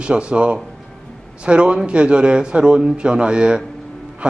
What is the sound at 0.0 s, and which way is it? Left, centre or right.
A man's voice, right.